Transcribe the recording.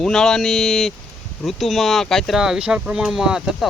ઉનાળાની ઋતુમાં કાતરા વિશાળ પ્રમાણમાં થતા.